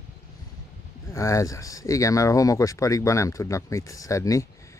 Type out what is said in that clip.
Ez az. Igen, mert a homokos palikban nem tudnak mit szedni.